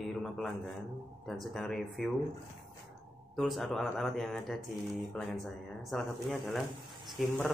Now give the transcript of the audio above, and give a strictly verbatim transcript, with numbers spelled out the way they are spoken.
Di rumah pelanggan dan sedang review tools atau alat-alat yang ada di pelanggan saya. Salah satunya adalah skimmer.